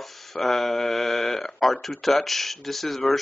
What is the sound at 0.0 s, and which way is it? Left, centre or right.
Speech, centre.